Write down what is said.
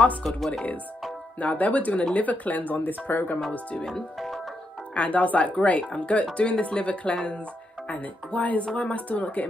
Ask God what it is. Now, they were doing a liver cleanse on this program I was doing. And I was like, great, I'm doing this liver cleanse. And why am I still not getting